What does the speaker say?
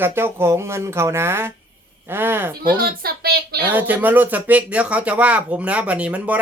กับเจ้าของเงินเขานะ ผม สิมาลดสเปคแล้ว จะมาลดสเปคเดี๋ยวเขาจะว่าผมนะบัดนี้มันบ่